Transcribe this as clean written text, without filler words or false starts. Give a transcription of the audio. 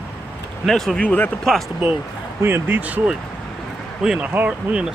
Next review is at the Pasta Bowl. We in Detroit. We in the heart, we in the